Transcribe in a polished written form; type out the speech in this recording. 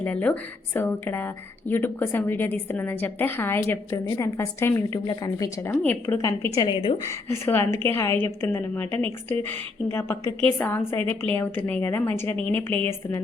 పిల్లలు. సో ఇక్కడ యూట్యూబ్ కోసం వీడియో తీస్తున్నానని చెప్తే హాయ్ చెప్తుంది. దాని ఫస్ట్ టైం యూట్యూబ్లో కనిపించడం, ఎప్పుడు కనిపించలేదు. సో అందుకే హాయ్ చెప్తుంది అనమాట. నెక్స్ట్ ఇంకా పక్కకే సాంగ్స్ అయితే ప్లే అవుతున్నాయి కదా, మంచిగా నేనే ప్లే చేస్తున్నాను.